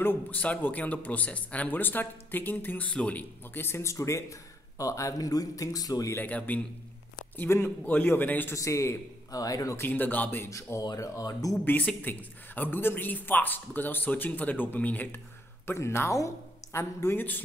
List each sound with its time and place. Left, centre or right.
0.0 s a man's voice: left
6.1 s a man's voice: left
7.4 s a man's voice: left
7.8 s a man's voice: left
8.5 s speech: left
9.8 s a man's voice: left
10.4 s speech: left
11.0 s speech: left
11.6 s a man's voice: left
15.6 s a woman's voice: left